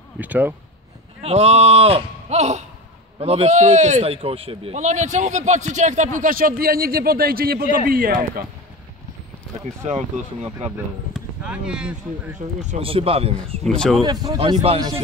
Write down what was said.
I chciał? No! Panowie w trójkę stali koło siebie. Panowie, czemu wy patrzycie, jak ta piłka się odbija, nikt nie podejdzie, nie podobije? Bramka. Jak nie strzelam, to są naprawdę. Oni się bawią już. On chciał. Oni bawią się.